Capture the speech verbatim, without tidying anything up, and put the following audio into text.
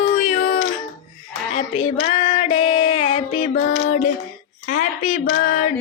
You. Happy birthday, happy birthday, happy birthday.